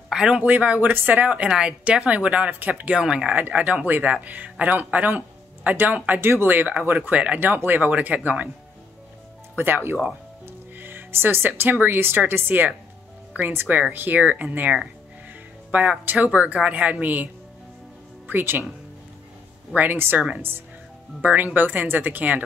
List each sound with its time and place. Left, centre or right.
0.1 s a sound: centre
0.4 s speech: right
3.3 s speech: right
7.3 s speech: right
9.6 s speech: right
19.7 s speech: right